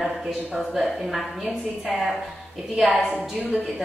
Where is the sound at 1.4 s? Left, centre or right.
Centre.